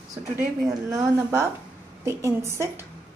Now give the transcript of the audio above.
So today we will learn about the insect.